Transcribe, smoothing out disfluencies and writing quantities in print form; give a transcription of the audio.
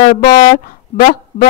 Ball, B, B.